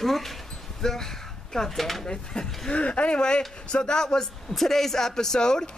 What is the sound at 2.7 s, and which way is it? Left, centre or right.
Speech, left.